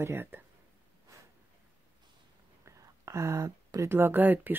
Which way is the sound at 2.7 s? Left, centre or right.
Right.